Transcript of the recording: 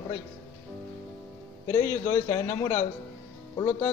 Reyes. Pero ellos dos están enamorados, por lo tanto.